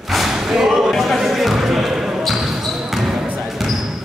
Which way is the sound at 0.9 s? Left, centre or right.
Centre.